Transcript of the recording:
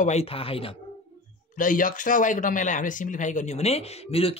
वाइ थाहा छैन। र यक्स र वाइको टर्ममा यसलाई हामीले सिम्प्लिफाई गर्ने हो भने मेरो।